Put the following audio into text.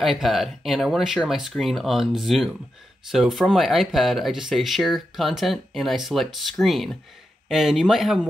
iPad and I want to share my screen on Zoom. So from my iPad, I just say share content and I select screen. And you might have